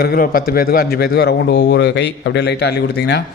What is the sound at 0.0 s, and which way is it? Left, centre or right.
A man's voice, left.